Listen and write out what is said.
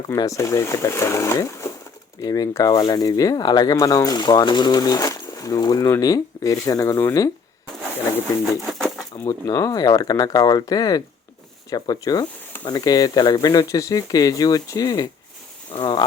Message అయితే పెట్టాలండి ఏమేం కావాలనేది. అలాగే మనం గానుగ నూనె, నువ్వుల నూనె, వేరుశనగ నూనె, తెలగపిండి అమ్ముతున్నాం. ఎవరికన్నా కావాలితే చెప్పొచ్చు. మనకి తెలగపిండి వచ్చేసి కేజీ వచ్చి.